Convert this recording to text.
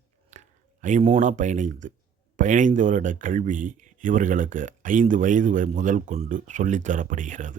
ஐமூணா 15, 15 வருட கல்வி இவர்களுக்கு 5 வயது முதல் கொண்டு சொல்லித்தரப்படுகிறது.